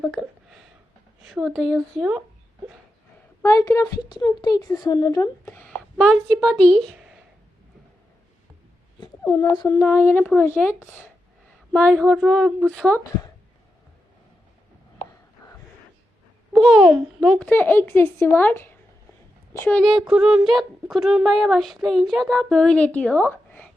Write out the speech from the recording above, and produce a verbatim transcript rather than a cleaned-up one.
Bakın. Şurada yazıyor. Minecraft iki nokta exe sanırım. Banzi Body. Ondan sonra yeni proje. My Horror Busot. Boom nokta exe'si var. Şöyle kurunca, kurulmaya başlayınca da böyle diyor.